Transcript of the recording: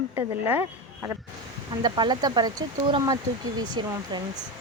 சாப்பிட்டதில்ல. அதை அந்த பழத்தை பறித்து தூரமாக தூக்கி வீசிடுவோம் ஃப்ரெண்ட்ஸ்.